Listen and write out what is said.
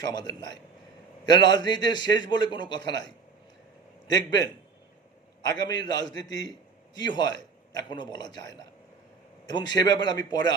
আমাদের নাই। কারণ রাজনীতির শেষ বলে কোনো কথা নাই। দেখবেন আগামীর রাজনীতি কি হয় এখনো বলা যায় না, এবং সে ব্যাপারে আমি পরে।